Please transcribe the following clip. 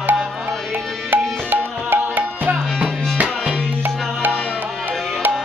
Hare Krishna, Krishna Krishna.